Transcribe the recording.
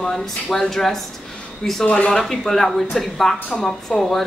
Well dressed. We saw a lot of people that were to the back come up forward.